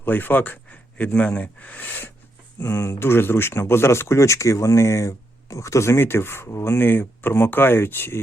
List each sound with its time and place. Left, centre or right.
0.0 s speech: left
2.6 s speech: left